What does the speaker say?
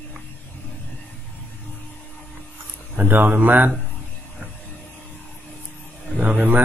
Và đo với mát.